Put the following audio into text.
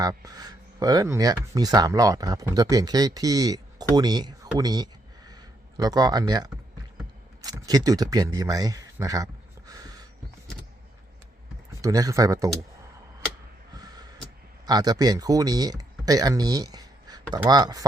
เพราะเอิญตรงเนี้ยมี 3 หลอดนะครับ ผมจะเปลี่ยนแค่ที่คู่นี้คู่นี้ แล้วก็อันเนี้ย คิดอยู่จะเปลี่ยนดีไหมนะครับ ตัวนี้คือไฟประตู อาจจะเปลี่ยนคู่นี้ไออันนี้ แต่ว่าไฟ